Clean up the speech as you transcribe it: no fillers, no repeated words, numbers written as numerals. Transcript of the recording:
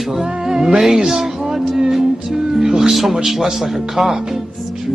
Amazing. You look so much less like a cop.